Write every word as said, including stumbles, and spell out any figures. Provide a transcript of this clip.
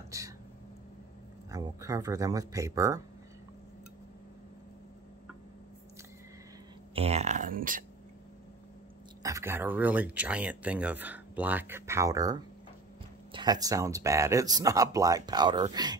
I will cover them with paper. And I've got a really giant thing of black powder. That sounds bad. It's not black powder.